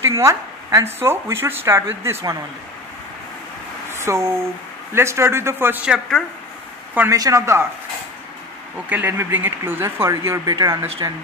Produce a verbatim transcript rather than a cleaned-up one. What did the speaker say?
One, and so we should start with this one only. So let's start with the first chapter, formation of the earth. Okay, let me bring it closer for your better understanding.